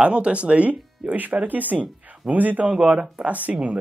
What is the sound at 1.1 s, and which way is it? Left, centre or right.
Speech, right.